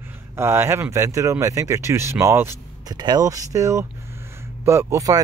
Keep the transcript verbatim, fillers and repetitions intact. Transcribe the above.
Uh, I haven't vented them. I think they're too small to tell still, but we'll find